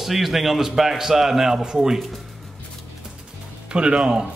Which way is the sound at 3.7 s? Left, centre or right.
Centre.